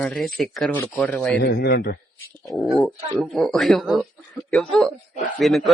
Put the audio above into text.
ನೋಡ್ರಿ, ಸಿಕ್ಕರ್ ಹುಡ್ಕೊಡ್ರಿ ವೈರಿ. ಹಿಂಗ್ರನ್ರಿ. ಓ, ಯಪ್ಪೋ, ಯಪ್ಪೋ, ಯಪ್ಪೋ. ಪಿನ್.